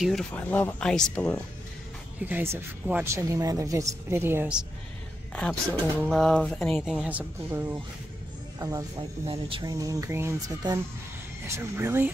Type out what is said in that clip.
Beautiful. I love ice blue. If you guys have watched any of my other videos, absolutely love anything that has a blue. I love like Mediterranean greens, but then there's a really